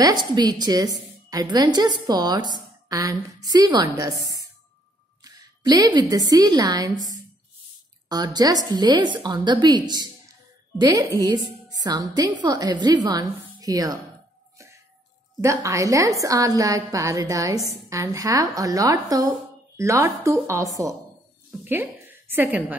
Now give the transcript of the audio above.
Best beaches, adventure spots and sea wonders. Play with the sea lions or just laze on the beach. There is something for everyone here. The islands are like paradise and have a lot to offer. Okay, second one.